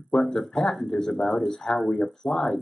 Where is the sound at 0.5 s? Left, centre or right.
Left.